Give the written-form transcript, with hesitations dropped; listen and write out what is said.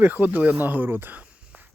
Виходили на город.